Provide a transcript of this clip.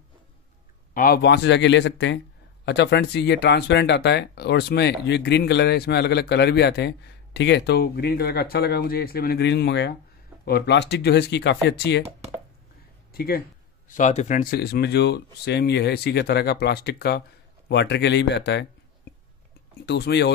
आप वहाँ से जाके ले सकते हैं। अच्छा फ्रेंड्स, ये ट्रांसपेरेंट आता है और इसमें जो ग्रीन कलर है, इसमें अलग अलग कलर भी आते हैं, ठीक है। तो ग्रीन कलर का अच्छा लगा मुझे, इसलिए मैंने ग्रीन मंगाया। और प्लास्टिक जो है इसकी काफ़ी अच्छी है, ठीक है। साथ ही फ्रेंड्स इसमें जो सेम ये है, इसी के तरह का प्लास्टिक का वाटर के लिए भी आता है, तो उसमें ये।